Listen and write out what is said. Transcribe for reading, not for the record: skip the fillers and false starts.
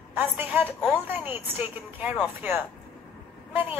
as they had all their needs taken care of here. Many